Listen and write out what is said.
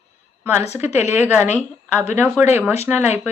మనసుకి తెలియగానే అభినవ్ కూడా ఎమోషనల్ అయిపోయి.